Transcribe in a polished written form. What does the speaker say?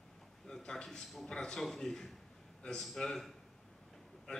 Taki współpracownik SB.